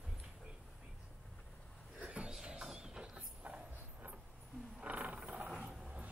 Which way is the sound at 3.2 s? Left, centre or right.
Right.